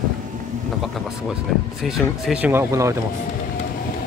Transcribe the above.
なんかすごいですね。青春が行われてます。